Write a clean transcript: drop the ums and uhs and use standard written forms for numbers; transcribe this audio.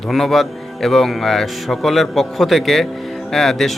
ধন্যবাদ এবং সকলের পক্ষ থেকে দেশ।